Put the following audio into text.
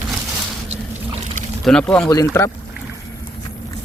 Ito na po ang huling trap.